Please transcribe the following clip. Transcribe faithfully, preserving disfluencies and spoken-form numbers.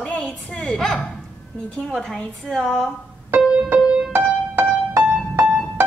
练一次，嗯，你听我弹一次哦。